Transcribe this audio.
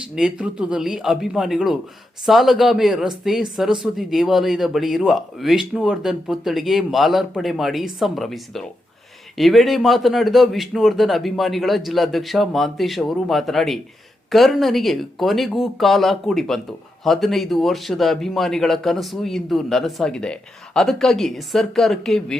ನೇತೃತ್ವದಲ್ಲಿ ಅಭಿಮಾನಿಗಳು ಸಾಲಗಾಮೆ ರಸ್ತೆ ಸರಸ್ವತಿ ದೇವಾಲಯದ ಬಳಿ ಇರುವ ವಿಷ್ಣುವರ್ಧನ್ ಪುತ್ಥಳಿಗೆ ಮಾಲಾರ್ಪಣೆ ಮಾಡಿ ಸಂಭ್ರಮಿಸಿದರು. ಈ ವೇಳೆ ಮಾತನಾಡಿದ ವಿಷ್ಣುವರ್ಧನ್ ಅಭಿಮಾನಿಗಳ ಜಿಲ್ಲಾಧ್ಯಕ್ಷ ಮಾಂತೇಶ್ ಅವರು ಮಾತನಾಡಿ, ಕರ್ಣನಿಗೆ ಕೊನೆಗೂ ಕಾಲ ಕೂಡಿ ಬಂತು. 15 ವರ್ಷದ ಅಭಿಮಾನಿಗಳ ಕನಸು ಇಂದು ನನಸಾಗಿದೆ. ಅದಕ್ಕಾಗಿ ಸರ್ಕಾರಕ್ಕೆ.